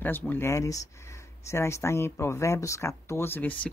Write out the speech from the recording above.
Para as mulheres será estar em Provérbios 14, versículo